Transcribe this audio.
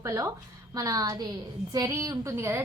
లోపల మన అది జరీ ఉంటుంది కదా.